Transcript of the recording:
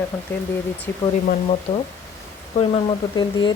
এখন তেল দিয়ে দিচ্ছি পরিমাণ মতো। পরিমাণ মতো তেল দিয়ে।